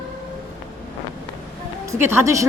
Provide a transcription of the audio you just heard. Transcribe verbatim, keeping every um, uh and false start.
두 개 다 드실.